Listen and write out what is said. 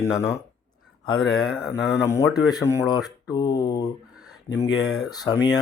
ನಾನು. ಆದರೆ ನನ್ನನ್ನು ಮೋಟಿವೇಶನ್ ಮಾಡುವಷ್ಟು ನಿಮಗೆ ಸಮಯ.